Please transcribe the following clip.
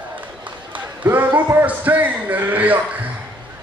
De Woepers Jane Riak.